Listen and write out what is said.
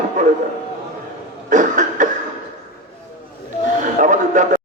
করে দেন। আমাদের দাদা।